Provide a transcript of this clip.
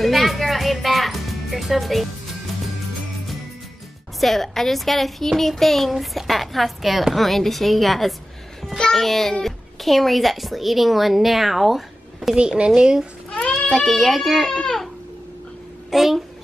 The bat girl ate a bat or something. So I just got a few new things at Costco I wanted to show you guys. And Camry's actually eating one now. He's eating a new, like a yogurt thing.